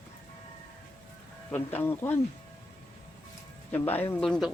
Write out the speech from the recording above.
Puntang kwan. Sa bahay bundok.